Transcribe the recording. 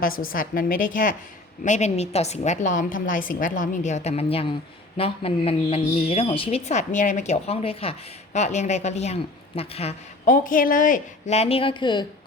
ปศุสัตว์มันไม่ได้แค่ไม่เป็นมิตรต่อสิ่งแวดล้อมทำลายสิ่งแวดล้อมอย่างเดียว แต่มันยังเนาะมันมีเรื่องของชีวิตสัตว์มีอะไรมาเกี่ยวข้องด้วยค่ะ ก็เลี่ยงได้ก็เลี่ยงนะคะ โอเคเลย และนี่ก็คือ